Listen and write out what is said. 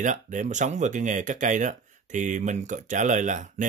Đó, để mà sống về cái nghề cắt cây đó, thì mình trả lời là nên.